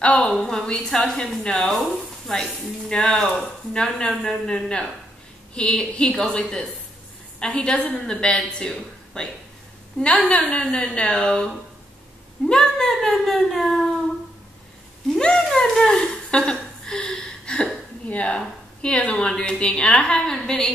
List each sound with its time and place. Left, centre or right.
0.0 s speech: left
4.1 s speech: centre
4.5 s speech: centre
15.1 s speech: centre
16.0 s a sound: centre
18.0 s speech: left